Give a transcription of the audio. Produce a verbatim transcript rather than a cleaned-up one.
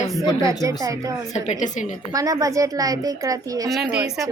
Budget అయితే ఉంటుంది. పెట్టేసేయండి అయితే. మన బడ్జెట్ లో అయితే ఇక్కడ తీసుకోవచ్చు.